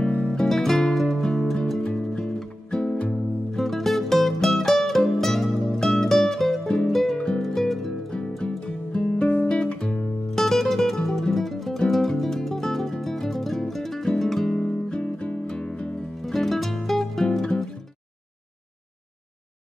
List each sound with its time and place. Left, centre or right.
0.3 s music: centre
2.8 s music: left
3.5 s music: centre
7.2 s music: centre
8.5 s music: centre
9.5 s guitar: centre
10.4 s music: centre
16.2 s music: centre